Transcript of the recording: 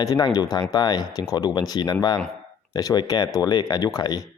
ที่นั่งอยู่ทางใต้จึงขอดูบัญชีนั้นบ้าง และช่วยแก้ตัวเลขอายุขัย